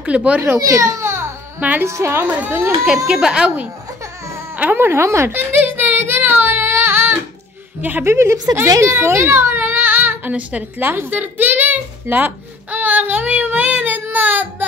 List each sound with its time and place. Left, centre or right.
0.0 s a child's voice: centre
0.6 s a child's voice: right
3.1 s speech: centre
4.6 s a woman's voice: right
5.3 s music: right
8.0 s a woman's voice: right
8.8 s a sound: right
10.3 s a woman's voice: centre
10.9 s speech: right
12.7 s child singing: right